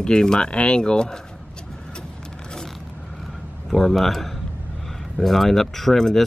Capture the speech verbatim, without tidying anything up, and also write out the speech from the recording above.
Give you my angle for my, and then I end up trimming this.